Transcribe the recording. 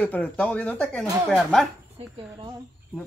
Pero estamos viendo ahorita que no se puede armar. Se quebró. No.